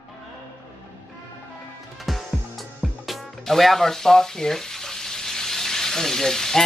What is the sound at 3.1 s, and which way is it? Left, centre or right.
Speech, centre.